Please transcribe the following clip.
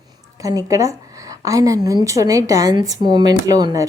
కానీ ఇక్కడ ఆయన నుంచొని డ్యాన్స్ మూమెంట్లో ఉన్నారు.